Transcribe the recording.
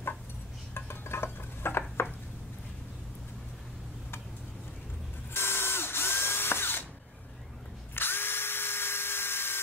(no speech)